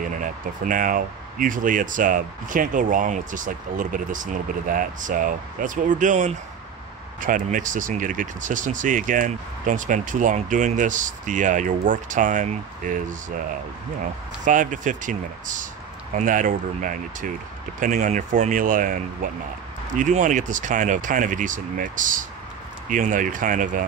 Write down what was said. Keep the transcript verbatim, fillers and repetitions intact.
Internet. But for now, usually it's, uh, you can't go wrong with just like a little bit of this and a little bit of that. So that's what we're doing. Try to mix this and get a good consistency. Again, don't spend too long doing this. The, uh, your work time is, uh, you know, five to fifteen minutes on that order of magnitude, depending on your formula and whatnot. You do want to get this kind of kind of a decent mix, even though you're kind of uh,